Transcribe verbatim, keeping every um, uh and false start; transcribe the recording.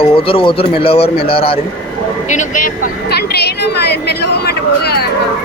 పోతురు పోతురు మెల్లవారు మెల్లరారు. నువ్వే కానీ ట్రైన్ మెల్లపోమంటే పోదు కదా.